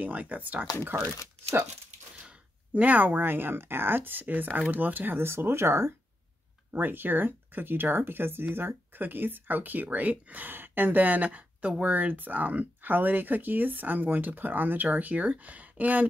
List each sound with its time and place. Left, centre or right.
0.0 s speech: right
2.7 s speech: right
6.7 s speech: right